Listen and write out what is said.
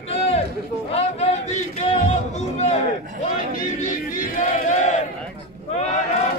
Αν δεν δικαιωθούμε, όχι μη.